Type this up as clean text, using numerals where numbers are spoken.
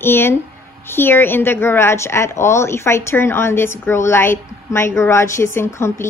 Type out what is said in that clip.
In here in the garage at all. If I turn on this grow light, my garage is in complete